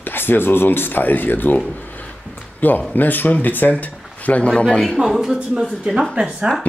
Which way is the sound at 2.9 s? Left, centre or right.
Left.